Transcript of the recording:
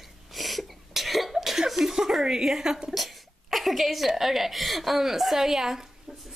Moriel. Okay, so yeah.